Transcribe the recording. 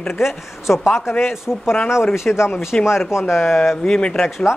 இருக்கு. ஸோ பார்க்கவே சூப்பரான ஒரு விஷயமா இருக்கும் அந்த வியூ மீட்டர் ஆக்சுவலாக.